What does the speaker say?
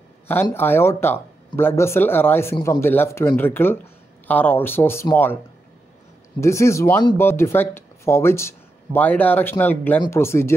and aorta, blood vessel arising from the left ventricle, are also small. This is one birth defect for which bidirectional Glenn procedure